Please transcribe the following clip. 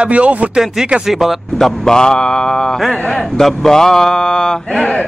Biyo u furteen tii ka sii badan. Dabbaa dabbaa.